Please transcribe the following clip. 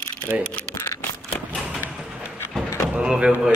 Peraí. Vamos ver o banheiro.